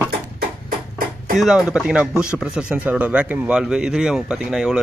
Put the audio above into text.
இதுதான் வந்து பார்த்தீங்கன்னா பூஸ்ட் ப்ரெஷர் சென்சாரோட வேக்யூம் வால்வு. இதுலேயும் பார்த்தீங்கன்னா எவ்வளோ